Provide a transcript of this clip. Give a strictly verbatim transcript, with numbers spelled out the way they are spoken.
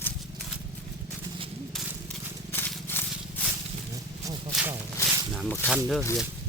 เอาเก่า น้ำบักทันเด้อเฮีย